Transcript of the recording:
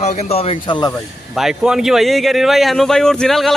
কিন্তু হবে ইনশাল্লাহ ভাই। ভাই, কোন কি ভাই, এই গাড়ির ভাই হেন ভাই অরিজিনাল।